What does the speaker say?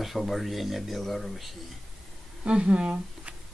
Освобождения Белоруссии. Угу.